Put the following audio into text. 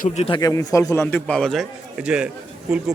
সবজি থাকে এবং ফল ফুলান্তি পাওয়া যায়। এই যে ফুলকপি।